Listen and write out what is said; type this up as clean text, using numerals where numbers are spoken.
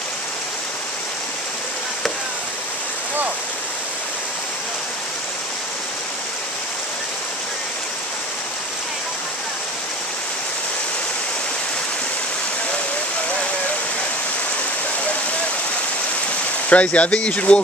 Tracy, I think you should walk